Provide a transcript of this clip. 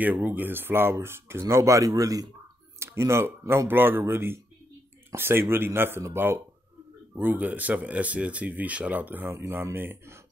Give Ruga his flowers, because nobody really, you know, no blogger really say really nothing about Ruga except for SCLTV. Shout out to him, you know what I mean?